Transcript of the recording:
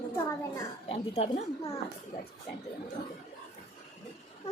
দিতে হবে না। প্যান্ট দিতে হবে না? না। আচ্ছা ঠিক আছে, প্যান্ট দেবে না তোমাকে।